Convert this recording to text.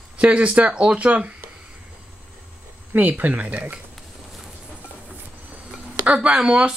Star Ultra. Let me put in my deck. Earthbind Moros.